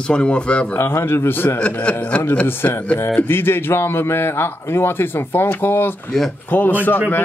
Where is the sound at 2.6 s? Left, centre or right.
Left.